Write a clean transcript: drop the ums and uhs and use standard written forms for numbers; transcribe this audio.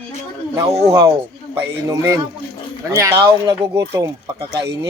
Nauuhaw, painumin. Ang taong nagugutom, pakakainin.